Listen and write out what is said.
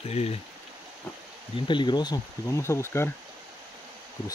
Bien peligroso. Y vamos a buscar cruzar.